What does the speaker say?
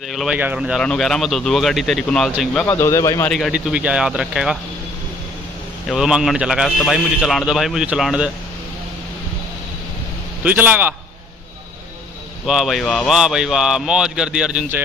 देख लो भाई क्या करने जा रहा हूँ, कह रहा मैं धो दूंगा गाड़ी तेरी कुणाल सिंह। मैं कहा धो दे भाई हमारी गाड़ी, तू भी क्या याद रखेगा। ये वो मांगने चला गया तो भाई मुझे चलाने दे, भाई मुझे चलाने दे, तू ही चलागा। वाह भाई वाह, वाह भाई वाह, मौज कर दी अर्जुन से।